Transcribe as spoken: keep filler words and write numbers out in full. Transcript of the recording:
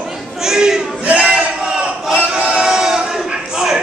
Yeah, motherfucker!